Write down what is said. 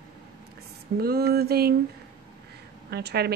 Smoothing. I want to try to make